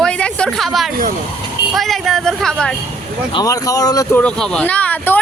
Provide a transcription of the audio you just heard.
ওই দেখ তোর খাবার, ওই দেখ দাদা তোর খাবার। আমার খাবার হলে তোরও খাবার। না, তোর।